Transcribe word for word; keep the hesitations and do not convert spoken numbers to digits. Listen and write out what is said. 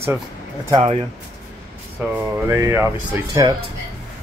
Of Italian, so they obviously tipped.